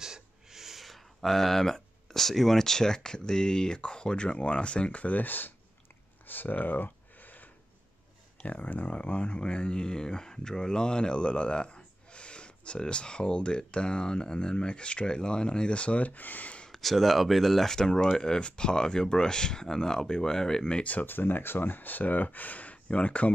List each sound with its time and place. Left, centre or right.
0.0 s speech: centre; by 5.5 s left
6.2 s a sound: left
8.5 s speech: left
8.9 s speech: left
16.7 s speech: centre
17.7 s speech: centre
20.8 s speech: left
21.1 s speech: left